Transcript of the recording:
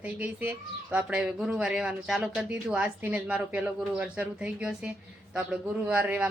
થઈ ગઈ છે. તો આપણે હવે ગુરુવાર રહેવાનું ચાલુ કરી દીધું. આજથી જ મારો પહેલો ગુરુવાર શરૂ થઈ ગયો છે. તો આપણે ગુરુવાર રહેવા.